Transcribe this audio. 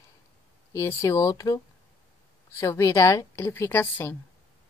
E esse outro, se eu virar, ele fica assim.